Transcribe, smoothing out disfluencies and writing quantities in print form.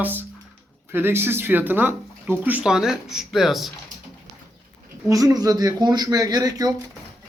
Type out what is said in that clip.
Feleksiz fiyatına 9 tane süt beyaz. Uzun uzadıya konuşmaya gerek yok.